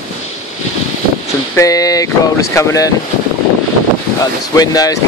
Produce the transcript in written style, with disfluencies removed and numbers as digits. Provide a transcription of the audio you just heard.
Some big rollers coming in. This windows.